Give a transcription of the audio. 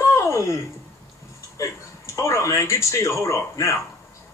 On. Hey, hold up, man. Get still. Hold up. Now.